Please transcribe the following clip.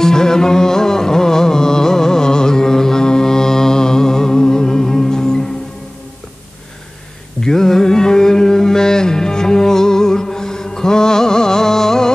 Sema ağlar. Gönül mehcur.